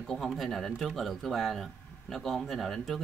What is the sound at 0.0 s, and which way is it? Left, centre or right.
Speech, centre.